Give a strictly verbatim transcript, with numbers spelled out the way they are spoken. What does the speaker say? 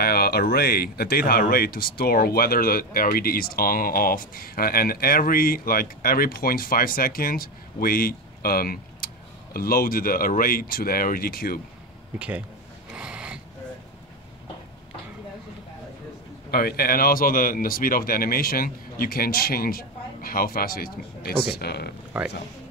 Uh, array, a data Uh-huh. array to store whether the L E D is on or off. Uh, and every like every point five seconds, we um, load the array to the L E D cube. Okay. All right, and also the, the speed of the animation, you can change how fast it is. Okay. Uh, All right.